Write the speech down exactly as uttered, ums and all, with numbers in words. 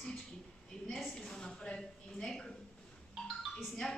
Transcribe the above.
Всички, и днес, и занапред, и нека и с някой.